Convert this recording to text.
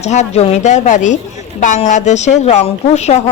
রাজহাট জমিদার বাড়ি বাংলাদেশের রংপুর শহর।